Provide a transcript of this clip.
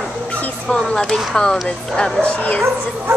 Peaceful and loving home. She is just